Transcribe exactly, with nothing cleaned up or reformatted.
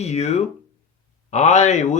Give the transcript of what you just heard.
U I.